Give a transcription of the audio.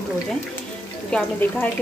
हो जाएं, क्योंकि आपने देखा है कि।